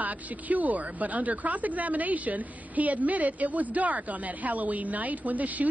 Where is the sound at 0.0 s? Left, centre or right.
Right.